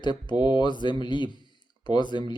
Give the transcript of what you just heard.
По землі. По землі.